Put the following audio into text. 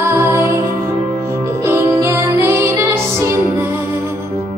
Ingen øyne skinner.